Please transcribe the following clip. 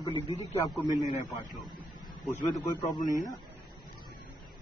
लिख दीजिए कि आपको मिल नहीं रहे 5 लोग, उसमें तो कोई प्रॉब्लम नहीं है ना।